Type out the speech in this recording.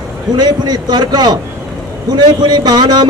कुनै पनि तर्क, कुनै पनि बहानामा।